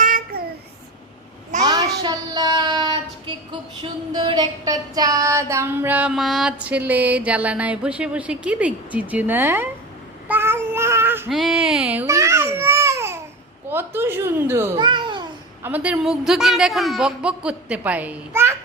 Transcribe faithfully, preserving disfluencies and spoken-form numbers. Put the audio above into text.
মাশাআল্লাহ, আজকে খুব সুন্দর একটা চাঁদ। আমরা মা ছেলে জানালায় বসে বসে কি দেখছি না? হ্যাঁ, ওই যে, কত সুন্দর। আমাদের মুগ্ধ কিন্তু এখন বক বক করতে পারে।